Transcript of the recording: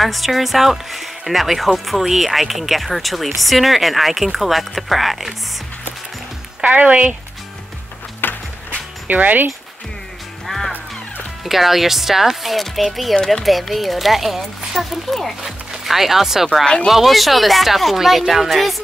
Monster is out, and that way hopefully I can get her to leave sooner and I can collect the prize. Carly, you ready? You got all your stuff? I have Baby Yoda, Baby Yoda, and stuff in here. I also brought, well, we'll show the stuff when we get down there.